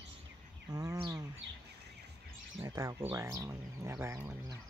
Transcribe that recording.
Này tàu của bạn mình, nhà bạn mình nè.